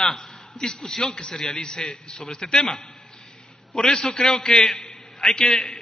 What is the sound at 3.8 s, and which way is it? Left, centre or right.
A man's voice, left.